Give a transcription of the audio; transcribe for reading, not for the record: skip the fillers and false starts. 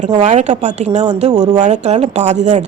வாழைக்காய் பார்த்திங்கன்னா வந்து ஒரு வாழைக்காயில் பாதி தான்.